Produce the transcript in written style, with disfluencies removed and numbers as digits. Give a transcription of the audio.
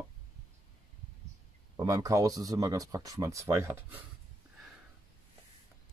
Bei meinem Chaos ist es immer ganz praktisch, wenn man zwei hat.